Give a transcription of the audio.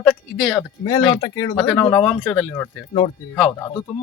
ಇದೆ ಅದಕ್ಕೆ. ಮೇಲ್ನೋಟಕ್ಕೆ ಹೇಳುದು. ಮತ್ತೆ ನಾವು ನವಾಂಶದಲ್ಲಿ ನೋಡ್ತೇವೆ. ನೋಡ್ತೀವಿ. ಹೌದು, ಅದು ತುಂಬಾ.